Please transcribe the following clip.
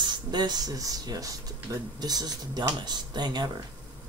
This is the dumbest thing ever.